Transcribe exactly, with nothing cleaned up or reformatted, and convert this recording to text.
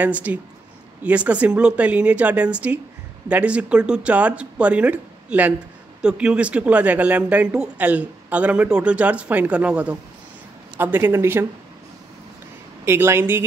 Density, ये इसका symbol होता है linear charge density, that is equal to charge per unit length. तो क्यू किसके इक्वल आ जाएगा, lambda into L, अगर हमने total charge find करना होगा तो। अब देखें कंडीशन, एक लाइन दी गई।